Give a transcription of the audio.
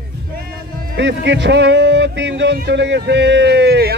Biscuit সহ তিনজন চলে গেছে।